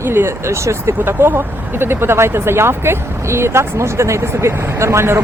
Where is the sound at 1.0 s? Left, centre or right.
Right.